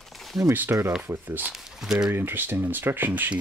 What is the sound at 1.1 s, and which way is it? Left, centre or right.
Speech, right.